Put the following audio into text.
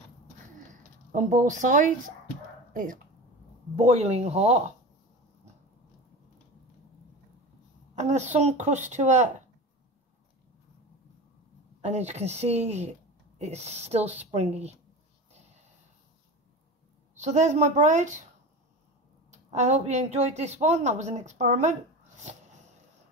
On both sides, it's boiling hot. And there's some crust to it. And as you can see, it's still springy. So there's my bread. I hope you enjoyed this one. That was an experiment.